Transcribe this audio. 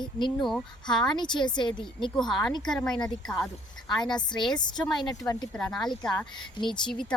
నిన్ను హాని చేసేది, నీకు హానికరమైనది కాదు. ఆయన శ్రేష్టమైనటువంటి ప్రణాళిక నీ జీవితం.